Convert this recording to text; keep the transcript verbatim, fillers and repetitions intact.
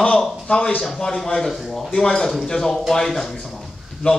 然后他会想画另外一个图哦，另外一个图叫做 y 等于什么？log。